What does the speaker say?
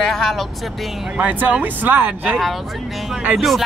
That hollow tip thing. Man, tell them we sliding, Jay. Hollow tip thing. Hey, do it.